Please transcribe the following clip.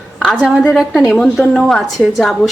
আজ আমাদের একটা নেমন্তন্নও আছে, যাব।